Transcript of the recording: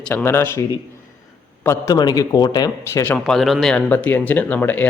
ചങ്ങനാശ്ശേരി, 10 മണിക്ക് കോട്ടയം, ശേഷം 11:55 നമ്മുടെ.